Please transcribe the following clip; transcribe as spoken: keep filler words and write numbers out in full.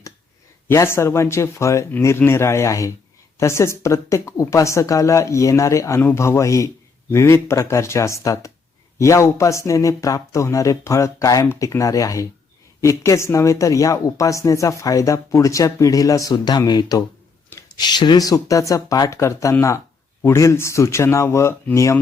या सर्वांचे फळ निरनिराळे आहे. तसेच प्रत्येक उपासकाला येणारे अनुभवही विविध प्रकारचे असतात. या उपासनेने प्राप्त होणारे फळ कायम टिकणारे आहे. इतकेच नव्हे तर या उपासनेचा फायदा पुढच्या पिढीला सुद्धा मिळतो. श्रीसुक्ताचा पाठ करताना पुढील सूचना व नियम.